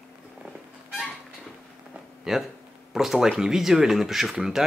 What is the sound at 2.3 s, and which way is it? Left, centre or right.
Speech, centre.